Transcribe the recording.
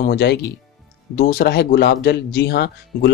हो जाएगी। दूसरा है गुलाब जल। जी हाँ, गुलाब।